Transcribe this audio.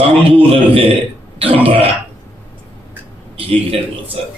ತಾಂಬೂಲವೇ ಕಂಬಳ, ಹೀಗೆ ಹೇಳ್ಬೋದು ಸರ್.